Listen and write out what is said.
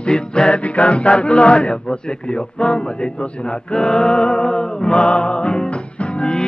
Se deve cantar glória, você criou fama, deitou-se na cama.